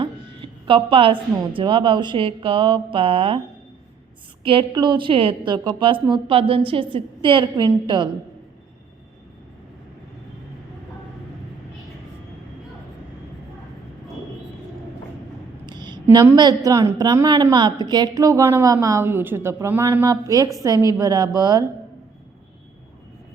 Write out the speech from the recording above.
કપાસનું. જવાબ આવશે કપાસ. કેટલું છે? તો કપાસનું ઉત્પાદન છે 70 ક્વિન્ટલ. નંબર 3, પ્રમાણ માપ કેટલું ગણવામાં આવ્યું છે? તો પ્રમાણ માપ 1 સેમી બરાબર.